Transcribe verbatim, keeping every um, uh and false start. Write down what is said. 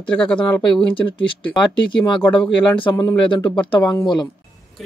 పత్రికా కథనాలపై ఊహించని ట్విస్ట్. పార్టీకి మా గొడవకు ఎలాంటి సంబంధం లేదంటూ భర్త వాంగ్మూలం.